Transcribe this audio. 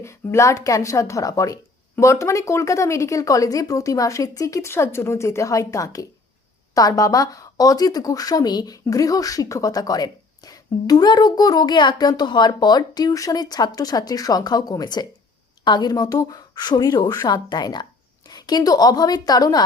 Blood cancer ধরা পড়ে। বর্তমানে কলকাতা মেডিকেল কলেজে প্রতি মাসে চিকিৎসার জন্য যেতে হয় তাকে। তার বাবা অজিত গোস্বামী গৃহ শিক্ষকতা করেন। দুরারোগ্য রোগে আক্রান্ত হওয়ার পর টিউশনের ছাত্রছাত্রীর সংখ্যাও কমেছে। আগের মতো শরীরও সাথ দেয় না, কিন্তু অভাবের তাড়না।